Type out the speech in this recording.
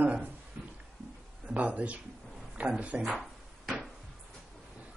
About this kind of thing.